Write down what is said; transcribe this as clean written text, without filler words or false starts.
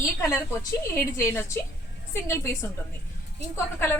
ఈ కలర్కి వచ్చి ఈ డిజైన్ వచ్చి సింగిల్ పీస్ ఉంటుంది. ఇంకొక కలర్.